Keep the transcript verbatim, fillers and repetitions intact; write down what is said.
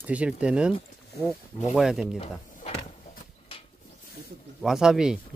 드실 때는 꼭 먹어야 됩니다. 와사비.